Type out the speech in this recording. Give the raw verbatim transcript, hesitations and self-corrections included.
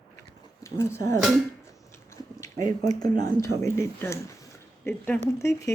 সারাদিন। এরপর তো লাঞ্চ হবে দেড়টা, দেড়টার মধ্যেই খেয়ে।